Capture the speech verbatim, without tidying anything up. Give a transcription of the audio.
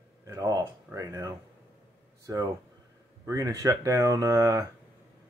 at all right now. So we're gonna shut down uh,